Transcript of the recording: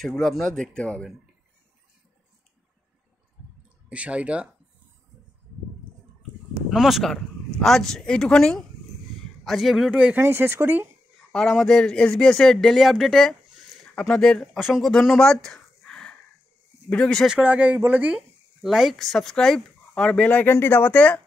সেগুলো আপনারা দেখতে পাবেন। এই শাড়িটা। নমস্কার, আজ এইটুখানি। আজকে ভিডিওটি এখানেই শেষ করি। আর আমাদের এসবিএসের ডেলি আপডেটে আপনাদের অসংখ্য ধন্যবাদ। ভিডিওটি শেষ করার আগে বলে দিই, লাইক, সাবস্ক্রাইব আর বেল আইকনটি দাবাতে।